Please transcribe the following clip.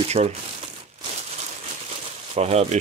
Future. If I have